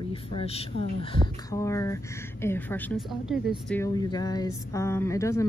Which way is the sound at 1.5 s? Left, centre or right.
Centre.